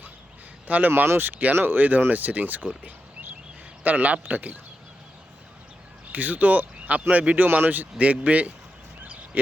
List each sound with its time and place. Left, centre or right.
0.7 s speech: right
6.1 s speech: right